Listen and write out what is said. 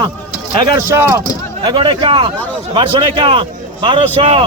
1100, 11 টাকা, 1200 টাকা, 1200।